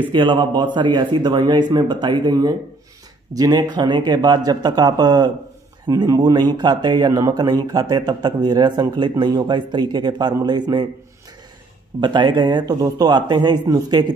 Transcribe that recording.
इसके अलावा बहुत सारी ऐसी दवाइयाँ इसमें बताई गई हैं जिन्हें खाने के बाद जब तक आप नींबू नहीं खाते या नमक नहीं खाते तब तक वीर्य संकलित नहीं होगा। इस तरीके के फार्मूले इसमें बताए गए हैं। तो दोस्तों आते हैं इस नुस्खे की।